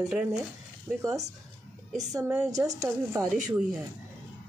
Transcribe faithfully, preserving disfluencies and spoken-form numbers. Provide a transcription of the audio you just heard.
है because इस समय जस्ट अभी बारिश हुई है।